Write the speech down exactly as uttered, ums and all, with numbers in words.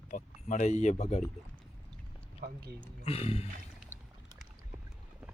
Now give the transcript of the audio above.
મળે એ ભગાડી દે. ભાગી ગયો.